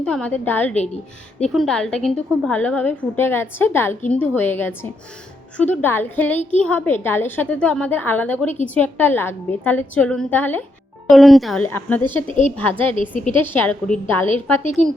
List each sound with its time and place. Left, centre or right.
0.0 s a woman's voice: centre
12.3 s a woman's voice: left
12.5 s a woman's voice: centre
13.0 s a woman's voice: left
13.4 s a woman's voice: centre
14.6 s a woman's voice: left